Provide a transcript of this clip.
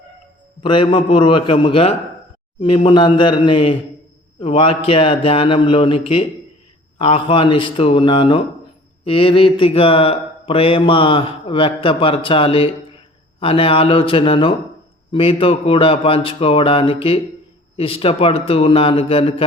ప్రేమపూర్వకముగా మిమ్మల్ని అందరినీ వాక్య ధ్యానంలోనికి ఆహ్వానిస్తూ ఉన్నాను. ఏ రీతిగా ప్రేమ వ్యక్తపరచాలి అనే ఆలోచనను మీతో కూడా పంచుకోవడానికి ఇష్టపడుతూ ఉన్నాను కనుక.